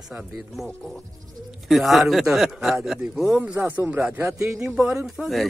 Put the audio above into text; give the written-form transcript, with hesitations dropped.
Saber do Mocó. Claro, danado, eu digo, vamos assombrados, já tinha ido embora, não fazia.